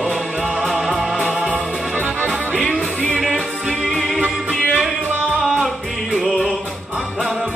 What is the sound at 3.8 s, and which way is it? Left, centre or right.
Music, centre.